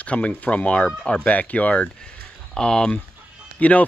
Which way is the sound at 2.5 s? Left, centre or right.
Centre.